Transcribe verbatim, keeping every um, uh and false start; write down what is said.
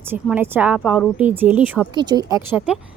মানে চা, পাউরুটি, জেলি সব কিছুই একসাথে।